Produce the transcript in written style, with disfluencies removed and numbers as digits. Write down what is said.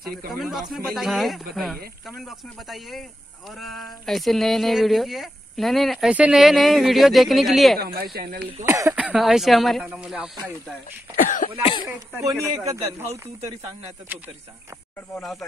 Comment box में बताइए। बताइए। कमेंट बॉक्स में बताइए और ऐसे नए नए वीडियो, नहीं नहीं, ऐसे नए नए वीडियो देखने के लिए तो हमारे चैनल को ऐसे हमारे बोले आपका येत आहे, बोले आपका एक कोणी एकच जण भाऊ, तू तरी सांग, नाही तर तो तरी सांग.